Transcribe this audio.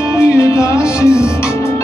Büyük aşık.